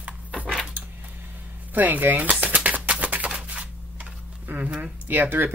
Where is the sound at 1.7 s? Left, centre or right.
Right.